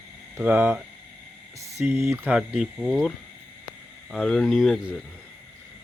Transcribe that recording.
প্রায় C34 আর new Excel.